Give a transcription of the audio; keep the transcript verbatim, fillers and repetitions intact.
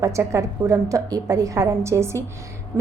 పచ్చకర్పూరంతో ఈ పరిహారం చేసి.